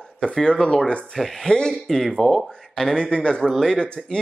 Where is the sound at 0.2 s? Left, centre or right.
Left.